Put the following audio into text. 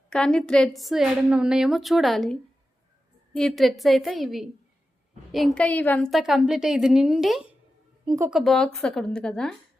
కానీ థ్రెడ్స్ ఏడన్నా ఉన్నాయేమో చూడాలి. ఈ థ్రెడ్స్ అయితే ఇవి. ఇంకా ఇవంతా కంప్లీట్ ఇది నిండి ఇంకొక బాక్స్ అక్కడ ఉంది కదా.